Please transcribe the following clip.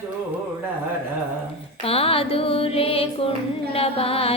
చూడరా. పాదులే కుండ.